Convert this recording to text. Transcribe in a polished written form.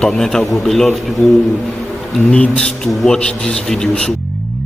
Departmental group. A lot of people need to watch this video. So.